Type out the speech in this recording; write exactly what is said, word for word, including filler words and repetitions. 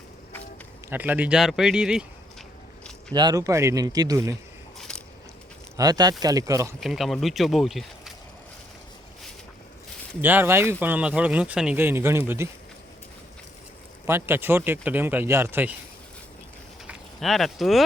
આટલા દી જાર પડી રહી, જાર ઉપાડી નહીં, કીધું નહીં. હવે તાત્કાલિક કરો, કેમ કે આમાં ડૂચો બહુ છે. જાર વાવી પણ આમાં થોડોક નુકસાની ગઈ નહીં ઘણી બધી. પાંચ કા છ ટ્રેક્ટર એમ કાંઈક જાર થઈ. હા રતુ.